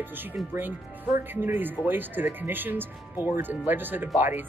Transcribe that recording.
So she can bring her community's voice to the commissions, boards, and legislative bodies.